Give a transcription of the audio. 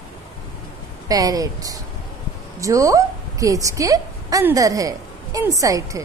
Parrot जो cage के अंदर है, इनसाइड है।